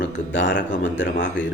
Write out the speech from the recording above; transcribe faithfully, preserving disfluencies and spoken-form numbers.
உனக்கு தாரக மந்திரமாக.